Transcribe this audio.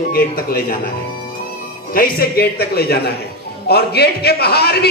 Gate तक ले जाना है, कैसे गेट तक ले जाना है, और गेट के बाहर भी।